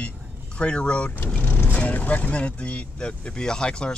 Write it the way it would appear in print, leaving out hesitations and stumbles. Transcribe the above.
Crater Road, and it recommended that it be a high clearance.